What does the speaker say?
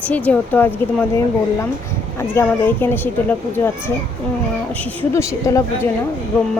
যেহেতু আজকে তোমাদের আমি বললাম আজকে আমাদের এখানে শীতলা পুজো আছে। শুধু শীতলা পুজো না, ব্রহ্মা।